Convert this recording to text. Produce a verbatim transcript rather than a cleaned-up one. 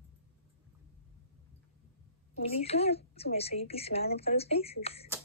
You be smiling too much, so you be smiling in folks' faces.